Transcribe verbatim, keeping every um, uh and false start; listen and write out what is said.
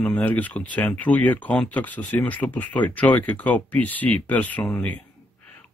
Energetskom centru je kontakt sa svime što postoji. Čovek je kao P C, personalni.